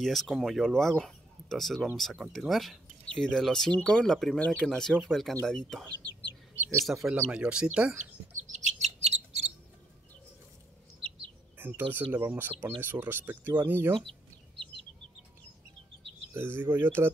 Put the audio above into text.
Y es como yo lo hago. Entonces vamos a continuar. Y de los 5, la primera que nació fue el candadito. Esta fue la mayorcita. Entonces le vamos a poner su respectivo anillo. Les digo, yo trato